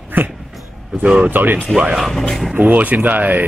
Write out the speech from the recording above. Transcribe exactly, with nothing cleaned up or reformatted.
我就早点出来啊。不过现在。